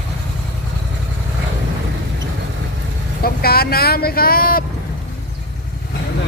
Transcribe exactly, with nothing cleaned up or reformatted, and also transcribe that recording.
ต้องการน้ำไหมครับ